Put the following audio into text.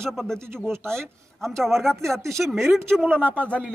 अशा पद्धतीची गोष्ट आहे. आमच्या वर्गातली अतिशय मेरिटची मुलं नापास झालेली.